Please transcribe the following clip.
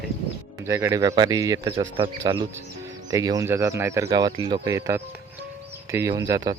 आमच्या इकडे व्यापारी येतच असतात चालूच, ते घेऊन जातात, नाहीतर गावातले लोक येतात, ते घेऊन जातात.